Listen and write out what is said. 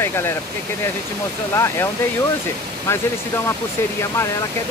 Aí, galera, porque que nem a gente mostrou lá, é um day use, mas eles te dão uma pulseirinha amarela que é